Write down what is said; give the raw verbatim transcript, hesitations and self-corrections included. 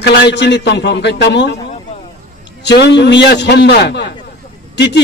Khlai chini tongthong kai tamo chwng miya sombar।